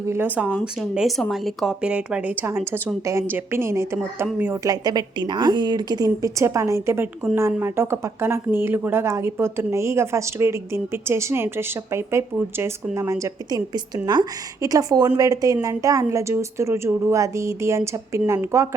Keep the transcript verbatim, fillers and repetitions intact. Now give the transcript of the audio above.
టీవీలో సాంగ్స్ ఉండే, సో మళ్ళీ కాపీరైట్ పడే ఛాన్సెస్ ఉంటాయని చెప్పి నేనైతే మొత్తం మ్యూట్లో అయితే పెట్టిన. వీడికి తినిపించే పని అయితే పెట్టుకున్నా అనమాట. ఒక పక్క నాకు నీళ్ళు కూడా కాగిపోతున్నాయి. ఇక ఫస్ట్ వీడికి తినిపించేసి నేను ఫ్రెష్ అప్ అయిపోయి పూజ చేసుకుందామని చెప్పి తినిపిస్తున్నా. ఇట్లా ఫోన్ పెడితే ఏంటంటే అందులో చూస్తురు చూడు అది ఇది అని చెప్పింది అనుకో అక్కడ.